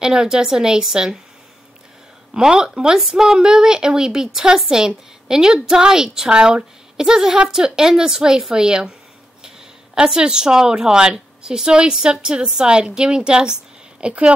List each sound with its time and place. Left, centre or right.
0.0 s a woman's voice: centre
2.3 s a woman's voice: centre
9.9 s a woman's voice: centre